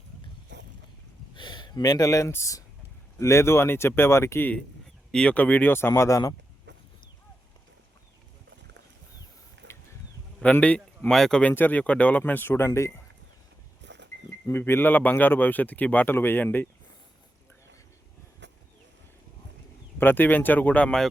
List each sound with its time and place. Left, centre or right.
1.4 s a sound: left
2.3 s speech: left
5.1 s speech: centre
5.9 s speech: left
10.4 s speech: centre
11.5 s speech: left
14.6 s speech: left
20.0 s speech: left